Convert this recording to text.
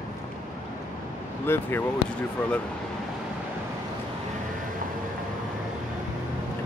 Live here, what would you do for a living?